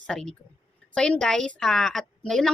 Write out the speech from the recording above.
Sarili ko. So yun guys, at ngayon lang.